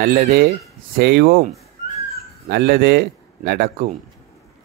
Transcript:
நல்லதே செய்வோம், நல்லதே நடக்கும்.